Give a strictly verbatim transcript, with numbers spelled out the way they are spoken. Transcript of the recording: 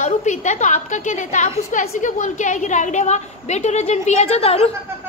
दारू पीता है तो आपका क्या लेता है? आप उसको ऐसे क्यों बोल के आए कि रागड़िया वहाँ बैठो रजन पिया जा दारू?